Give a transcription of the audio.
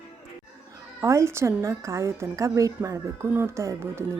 Oil ಚೆನ್ನಾಗಿ ಕಾಯೋ ತನಕ ವೆಯ್ಟ್ ಮಾಡಬೇಕು. ನೋಡ್ತಾ ಇರ್ಬೋದು ನೀವು.